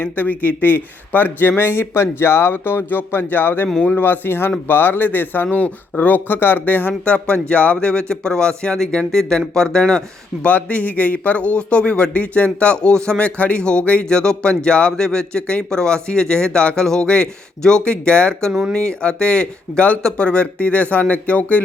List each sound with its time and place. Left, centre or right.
0.0 s speech: left
7.0 s a man's voice: left
10.4 s a man's voice: left